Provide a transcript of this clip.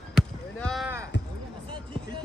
O'yna.